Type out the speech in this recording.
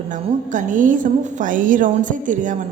కనీసము 5 రౌండ్సే తిరిగామన్నమాట.